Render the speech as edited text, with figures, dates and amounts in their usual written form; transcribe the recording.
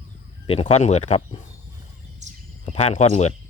เป็น culvert ครับ สะพาน culvert